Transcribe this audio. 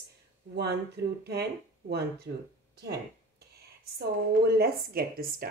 1 through 10, 1 through 10. So let's get started.